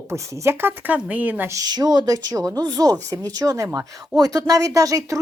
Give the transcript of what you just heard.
Описі, яка тканина, що до чого, ну зовсім нічого нема. Ой, тут навіть даже й.